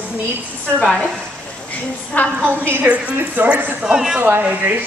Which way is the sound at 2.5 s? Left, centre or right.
Right.